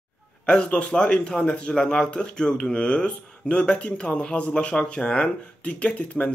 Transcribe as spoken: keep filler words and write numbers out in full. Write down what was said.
Əziz dostlar, imtahan nəticələrini artıq gördünüz. Növbəti imtahana hazırlaşarkən diqqət etməniz